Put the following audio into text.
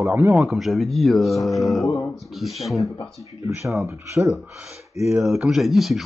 L'armure, hein, comme j'avais dit, Qui sont plus nombreux, hein, parce que le chien qui sont est un peu particulier. Le chien est un peu tout seul. Et comme j'avais dit, c'est que je